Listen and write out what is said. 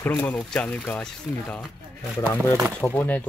그런 건 없지 않을까 싶습니다. 안 그래도 저번에도.